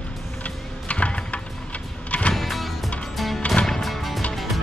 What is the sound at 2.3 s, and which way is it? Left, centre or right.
Music, centre.